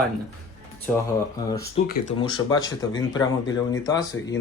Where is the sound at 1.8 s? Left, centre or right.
Left.